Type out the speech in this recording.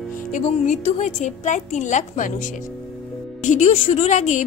এবং মৃত্যু হয়েছে প্রায় 3 লাখ মানুষের। ভিডিও শুরুর আগে